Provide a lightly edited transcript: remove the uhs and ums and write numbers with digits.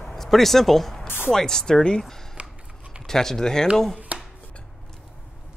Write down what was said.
It's pretty simple, quite sturdy. Attach it to the handle.